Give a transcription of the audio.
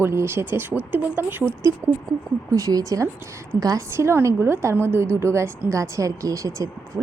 কলি এসেছে। সত্যি বলতে আমি সত্যি খুব খুব খুব খুশি হয়েছিলাম। গাছ ছিল অনেকগুলো, তার মধ্যে ওই দুটো গাছে আর কি এসেছে ফুল।